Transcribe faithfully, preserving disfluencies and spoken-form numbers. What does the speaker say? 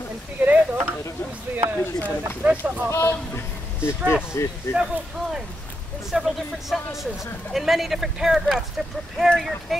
And Figueiredo, who's the uh, uh, Destreza author, stressed several times in several different sentences, in many different paragraphs to prepare your case.